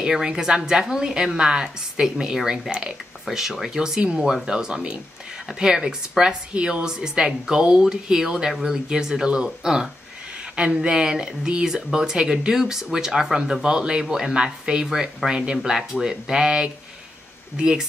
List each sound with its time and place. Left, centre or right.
0.0 s speech: centre